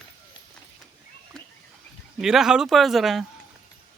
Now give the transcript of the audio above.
मीरा, हळू पळ जरा.